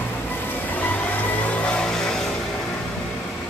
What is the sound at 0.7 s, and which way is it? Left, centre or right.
Vehicle, left.